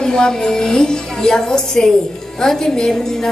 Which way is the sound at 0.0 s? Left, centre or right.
Centre.